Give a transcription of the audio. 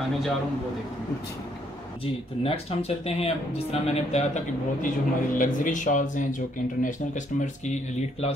दिखाने जा रहा हूँ वो देखते हैं। ठीक जी। तो नेक्स्ट हम चलते हैं। अब जिस तरह मैंने बताया था कि बहुत ही जो हमारी लग्जरी शॉल्स हैं जो कि इंटरनेशनल कस्टमर्स की एलीट क्लास।